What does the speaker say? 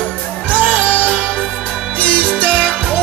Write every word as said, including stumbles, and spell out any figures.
Love is the